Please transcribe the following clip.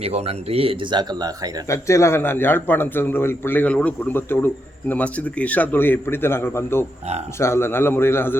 மிகவும் நன்றி. ஜஸாக்கல்லாஹ் ஹைரன். தற்செயலாக நான் யாழ்ப்பாணம் செல்கின்றவர்கள் பிள்ளைகளோடு குடும்பத்தோடு இந்த மஸ்ஜிதுக்கு இஷா தொழுகையை பிடித்து நாங்கள் வந்தோம். இன்ஷா அல்லாஹ் நல்ல முறையில்.